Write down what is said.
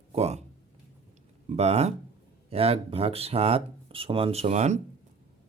ক, বা 1 ভাগ 7 সমান সমান।